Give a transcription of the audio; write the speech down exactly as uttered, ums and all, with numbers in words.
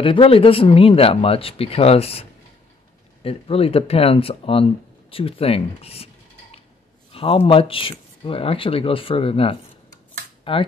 But it really doesn't mean that much because it really depends on two things. How much, well, it actually goes further than that.